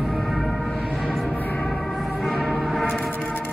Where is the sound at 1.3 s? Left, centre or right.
Left.